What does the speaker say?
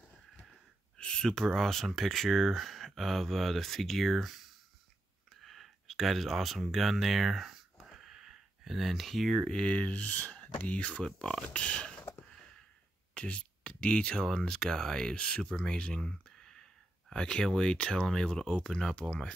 Super awesome picture of the figure. It's got his awesome gun there. And then here is the Footbot. Just the detail on this guy is super amazing. I can't wait till I'm able to open up all my